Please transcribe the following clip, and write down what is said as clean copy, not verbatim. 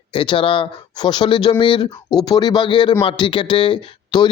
এছাড়া ফসলি জমির উপরিভাগের মাটি কেটে তৈরি।